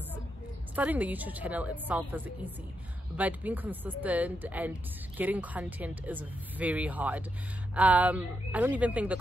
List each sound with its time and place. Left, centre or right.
0.7 s speech: centre